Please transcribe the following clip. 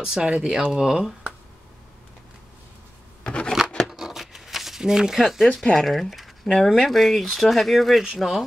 Outside of the elbow. And then you cut this pattern. Now remember, you still have your original.